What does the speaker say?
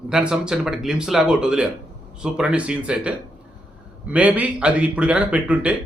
దానికి సంబంధించినటువంటి గ్లిమ్స్ లాగా ఒకటి వదిలేరు. సూపర్ అని సీన్స్ అయితే మేబీ అది ఇప్పుడు కనుక పెట్టుంటే.